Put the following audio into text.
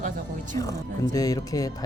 가서 거기 친구. 근데 이렇게.